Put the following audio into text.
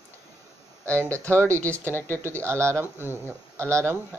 And third, it is connected to the alarm.